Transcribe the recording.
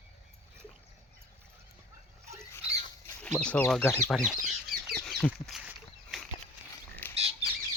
બસ હવે ગાડી પાડી.